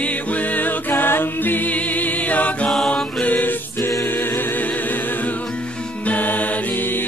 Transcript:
Will can be accomplished still. Many.